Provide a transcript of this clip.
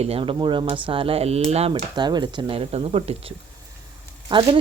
നമ്മുടെ മുഴുവൻ മസാല എല്ലാം എടുത്ത് ആ വെളിച്ചെണ്ണയിലിട്ടൊന്ന് പൊട്ടിച്ചു. അതിന്.